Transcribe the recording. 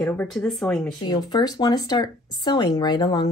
Get over to the sewing machine. You'll first want to start sewing right along